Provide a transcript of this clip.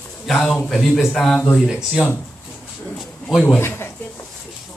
Ya don Felipe está dando dirección. Muy bueno.